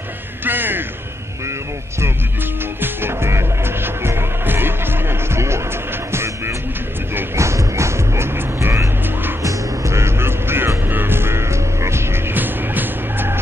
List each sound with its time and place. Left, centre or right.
0.5 s a sound: right
2.8 s music: right
9.4 s music: right